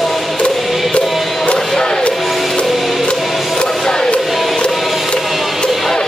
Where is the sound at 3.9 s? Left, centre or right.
Left.